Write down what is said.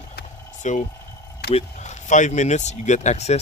So with 5 minutes you get access.